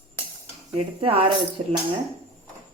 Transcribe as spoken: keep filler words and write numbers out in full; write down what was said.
எடுத்து ஆற வச்சிடலாங்க.